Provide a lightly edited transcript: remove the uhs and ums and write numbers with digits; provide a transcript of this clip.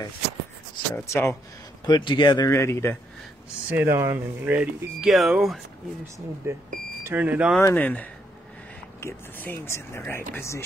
So it's all put together, ready to sit on and ready to go. You just need to turn it on and get the things in the right position.